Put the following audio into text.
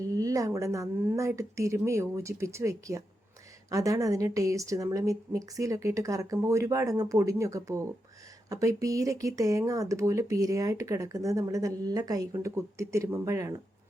എല്ലാം കൂടെ നന്നായിട്ട് തിരുമ്മി യോജിപ്പിച്ച് വെക്കുക. അതാണ് അതിന്റെ ടേസ്റ്റ്. നമ്മൾ മിക്സിയിലൊക്കെ ഇട്ട് കറക്കുമ്പോൾ ഒരുപാടങ്ങ് പൊടിഞ്ഞൊക്കെ പോകും. അപ്പോൾ ഈ പീരയ്ക്ക് തേങ്ങ അതുപോലെ പീരയായിട്ട് കിടക്കുന്നത് നമ്മൾ നല്ല കൈ കൊണ്ട് കുത്തി തിരുമ്മുമ്പോഴാണ്.